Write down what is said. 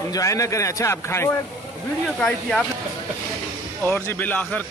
Enjoy ना करें, अच्छा आप खाएं। वीडियो खाई थी आप। और जी बिल आखिर।